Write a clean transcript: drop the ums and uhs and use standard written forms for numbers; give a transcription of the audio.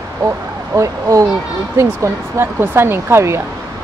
Or things concerning career.